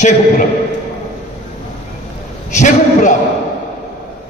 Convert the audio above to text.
Sheikhupura. Sheikhupura.